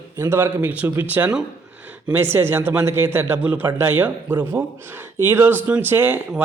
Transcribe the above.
ఇంతవరకు మీకు చూపించాను మెసేజ్ ఎంతమందికి అయితే డబ్బులు పడ్డాయో గ్రూపు. ఈ రోజు నుంచే.